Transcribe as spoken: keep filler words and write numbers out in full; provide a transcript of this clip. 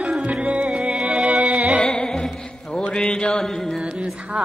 노를 젓는.